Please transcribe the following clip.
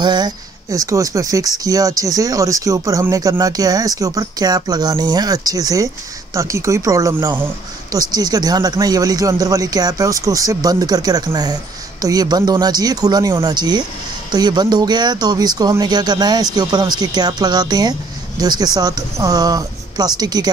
है, इसको इस पर फिक्स किया अच्छे से, और इसके ऊपर हमने करना क्या है, इसके ऊपर कैप लगानी है अच्छे से ताकि कोई प्रॉब्लम ना हो। तो इस चीज़ का ध्यान रखना है, ये वाली जो अंदर वाली कैप है उसको उससे बंद करके रखना है। तो ये बंद होना चाहिए, खुला नहीं होना चाहिए। तो ये बंद हो गया है। तो अभी इसको हमने क्या करना है, इसके ऊपर हम इसकी कैप लगाते हैं जो इसके साथ प्लास्टिक की कैप।